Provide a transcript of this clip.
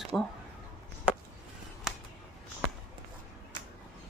इसको।